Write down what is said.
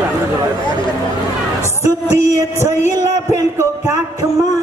सुतिए छैला पेनको काखमा।